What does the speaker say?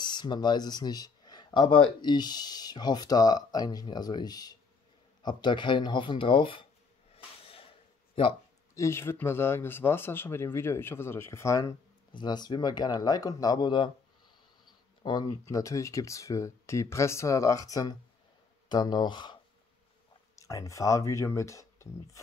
Man weiß es nicht. Aber ich hoffe da eigentlich nicht. Also ich habe da keinen Hoffen drauf. Ja, ich würde mal sagen, das war's dann schon mit dem Video. Ich hoffe, es hat euch gefallen. Lasst wie immer gerne ein Like und ein Abo da. Und natürlich gibt's für die Prest 118 dann noch ein Fahrvideo mit den